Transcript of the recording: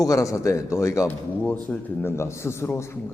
또 가라사대 너희가 무엇을 듣는가 스스로 삼가.